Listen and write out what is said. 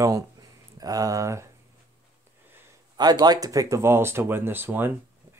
I'd like to pick the Vols to win this one.